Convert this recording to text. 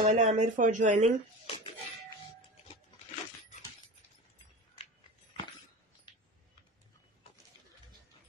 Amir for joining.